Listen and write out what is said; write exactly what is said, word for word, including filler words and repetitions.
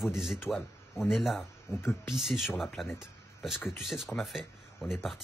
Des étoiles. On est là, on peut pisser sur la planète. Parce que tu sais ce qu'on a fait? On est parti.